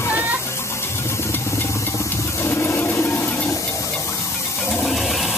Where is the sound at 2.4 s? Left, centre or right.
Left.